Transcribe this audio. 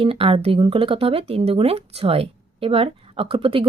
3 আর 2 গুণ করলে কত হবে? 3 দুগুণে 6। এবার অক্ষর প্রতি।